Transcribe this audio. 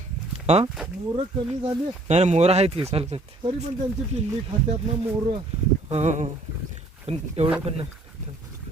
हां. मोर कमी झाली. नाही नाही, मोर आहेत की, चालत आहेत. तरी पण त्यांची पिल्ली खात्यात ना मोर. हां, पण एवढं पण नाही.